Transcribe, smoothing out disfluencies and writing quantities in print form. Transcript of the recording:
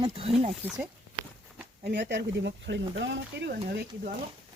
ધોઈ નાખ્યું છે. અમે અત્યાર સુધી મગફળીનું દળણું કર્યું અને હવે કીધું હાલો.